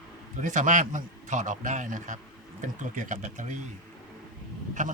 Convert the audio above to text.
ตัวนี้สามารถมันถอดออกได้นะครับ เป็นตัวเกี่ยวกับแบตเตอรี่ ถ้ามัน